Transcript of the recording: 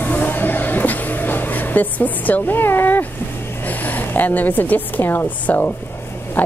This was still there, and there was a discount, so I